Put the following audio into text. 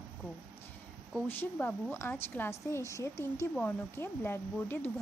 কৌশিকবাবু আজ ক্লাসে এসে তিনটি বর্ণকে ব্ল্যাকবোর্ডে।